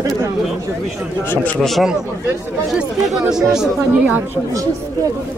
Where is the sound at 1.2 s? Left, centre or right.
Left.